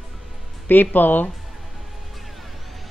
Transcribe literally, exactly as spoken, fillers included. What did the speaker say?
People.